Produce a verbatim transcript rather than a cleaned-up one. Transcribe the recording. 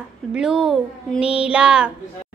Blue Neela.